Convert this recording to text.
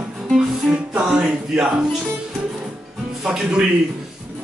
Affrettare il viaggio. Fa che duri.